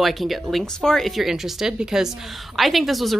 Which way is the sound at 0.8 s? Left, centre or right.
Centre.